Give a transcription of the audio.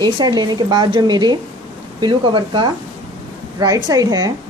एक साइड लेने के बाद जो मेरे पिलो कवर का राइट साइड है।